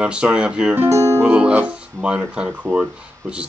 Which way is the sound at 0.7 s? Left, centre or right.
Right.